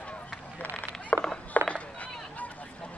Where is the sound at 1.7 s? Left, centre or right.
Left.